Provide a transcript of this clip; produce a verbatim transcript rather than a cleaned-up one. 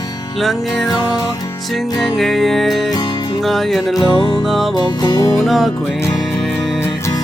လမ်းငယ်တော့ချင်းငယ်ငယ်ရဲ့ငါရဲ့နှလုံးသားပေါ်ကိုနာခွင်။